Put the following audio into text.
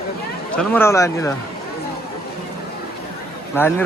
चल मग राव लाईनीला लाईनी.